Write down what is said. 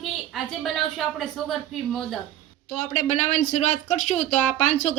આજે બનાવશું આપણે સુગર ફ્રી મોદક. તો આપણે બનાવવાની શરૂઆત કરશું. તો આ 500